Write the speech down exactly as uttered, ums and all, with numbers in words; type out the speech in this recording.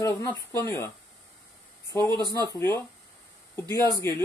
Tarafından tutuklanıyor. Sorgu odasına atılıyor. Bu Diaz geliyor.